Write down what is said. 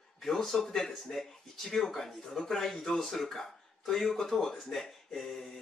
秒速でですね、1秒間にどのくらい移動するかということをですね、